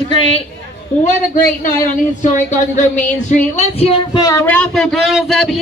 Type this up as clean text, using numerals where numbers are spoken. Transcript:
Great. What a great night on historic Garden Grove Main Street. Let's hear it for our raffle girls up here.